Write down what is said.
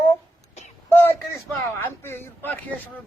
Bye Karisma, Hampi Virupaksheshwara.